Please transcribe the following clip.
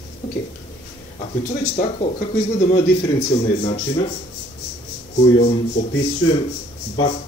Ok. Ako je to već tako, kako izgleda moja diferencijalna jednačina kojom opisujem buck